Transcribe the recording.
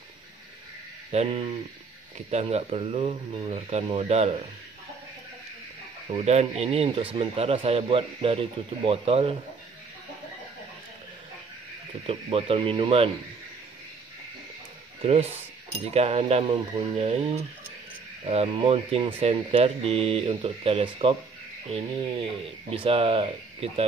Dan kita nggak perlu mengeluarkan modal. Kemudian ini untuk sementara saya buat dari tutup botol minuman. Terus jika Anda mempunyai mounting center untuk teleskop, ini bisa kita